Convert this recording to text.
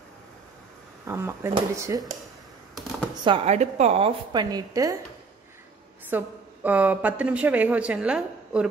ஆமாம், வெந்துடுச்சு. ஸோ அடுப்பை ஆஃப் பண்ணிவிட்டு, ஸோ 10 நிமிஷம் வேக வச்சேன்ல, ஒரு